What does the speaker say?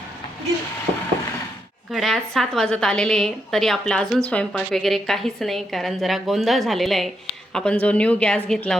घड्याळात 7 वाजत आलेले, तरी आपला अजून स्वयंपाक वगैरे काहीच नाही, कारण जरा गोंधळ झालेला आहे. आपण जो न्यू गॅस घेतला.